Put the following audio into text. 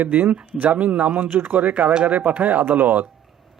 দিন জামিন নামঞ্জুর করে কারাগারে পাঠায় আদালত।